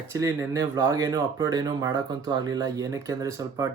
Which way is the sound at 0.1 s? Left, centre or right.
Centre.